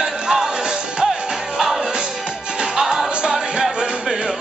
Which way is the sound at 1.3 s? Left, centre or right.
Centre.